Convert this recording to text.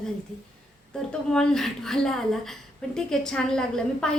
झाली ती. तर तो वॉलनटवाला आला, पण ठीक आहे, छान लागलं. मी पाहिलं.